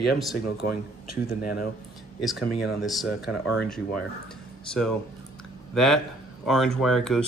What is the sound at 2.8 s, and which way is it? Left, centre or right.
Speech, centre.